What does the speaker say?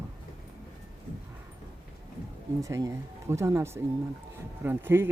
인생에 도전할 수 있는 그런 계기가.